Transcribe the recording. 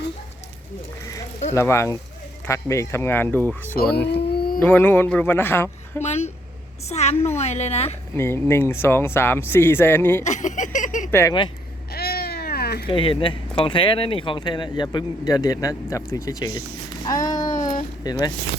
ระหว่างพักเบรกทำงานดูสวน ดูมะนาวดูมะนาว เหมือนสามหน่วยเลยนะ นี่หนึ่งสองสามสี่ใส่อันนี้ แปลกไหม เออ เคยเห็นไหมของแท้นะนี่ของแท้นะอย่าเพิ่งอย่าเด็ดนะจับดูเฉย เออ ๆเห็นไหม